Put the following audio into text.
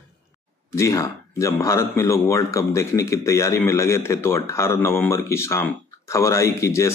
जी हां, जब भारत में लोग वर्ल्ड कप देखने की तैयारी में लगे थे तो 18 नवंबर की शाम खबर आई कि जय।